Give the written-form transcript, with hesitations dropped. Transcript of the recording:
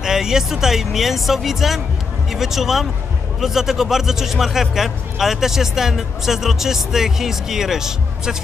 Jest tutaj mięso, widzę i wyczuwam, plus do tego bardzo czuć marchewkę, ale też jest ten przezroczysty chiński ryż. Przed